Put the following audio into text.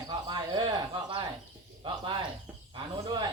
เคาะไปเออเคาะไปเคาะไปขาโน้นด้วย